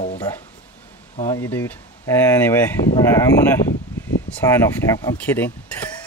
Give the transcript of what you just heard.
Aren't you, dude? Anyway, right, I'm gonna sign off now. I'm kidding.